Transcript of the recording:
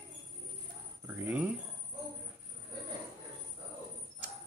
3.